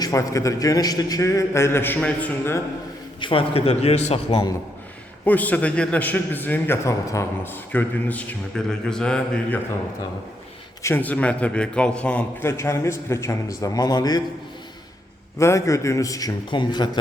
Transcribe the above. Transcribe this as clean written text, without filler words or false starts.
Kifayət qədər genişdir ki, əyləşmək üçün də kifayət qədər yer saxlanılıb. Bu hissədə yerləşir bizim yataq otağımız. Gördüyünüz kimi belə gözəl bir yataq otağı. İkinci mərtəbəyə qalxan pilləkənimiz, pilləkənimiz də monolit və gördüyünüz kimi kombi xətləri.